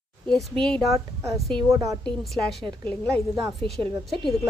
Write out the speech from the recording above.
sbi.co.in/ இருக்கு இல்லைங்களா, இதுதான் அஃபிஷியல் வெப்சைட். இதுக்குள்ளே.